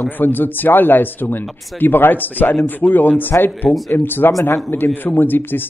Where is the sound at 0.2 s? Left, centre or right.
Left.